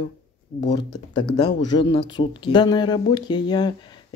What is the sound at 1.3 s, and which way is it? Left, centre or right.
Speech, left.